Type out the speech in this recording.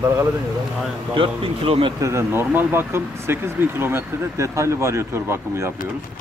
Dalgalı dönüyor abi. Aynen. 4000 kilometrede normal bakım, 8000 kilometrede detaylı varyatör bakımı yapıyoruz.